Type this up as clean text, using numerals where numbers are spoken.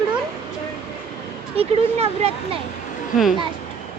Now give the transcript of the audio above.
इकडून नवरत्न आहे. लास्ट.